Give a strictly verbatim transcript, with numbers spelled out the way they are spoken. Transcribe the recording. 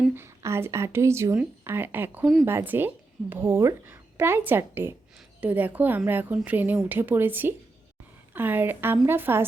আজ আটই জুন আর এখন বাজে ভোর প্রায় চারটে। তো দেখো, আমরা এখন ট্রেনে উঠে পড়েছি আর আমরা ফার্স্ট।